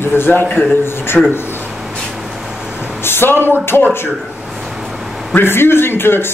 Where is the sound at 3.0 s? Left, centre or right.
Left.